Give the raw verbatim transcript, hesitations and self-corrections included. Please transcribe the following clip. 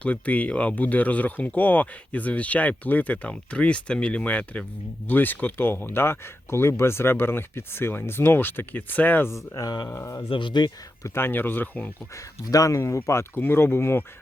Плити буде розрахункова, і зазвичай плити там триста міліметрів, близько того, да, коли без реберних підсилень. Знову ж таки, це завжди питання розрахунку. В даному випадку ми робимо.